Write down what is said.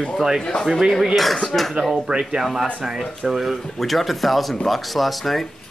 Like we gave the scoop of the whole breakdown last night. So we dropped $1,000 last night.